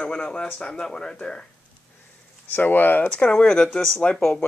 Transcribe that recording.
That went out last time, that one right there. So that's kind of weird that this light bulb went